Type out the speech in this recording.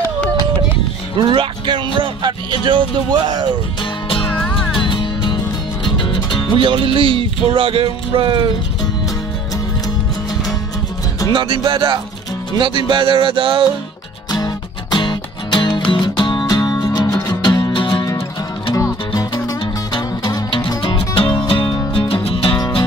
Rock and roll at the edge of the world. We only live for rock and roll. Nothing better, nothing better at all.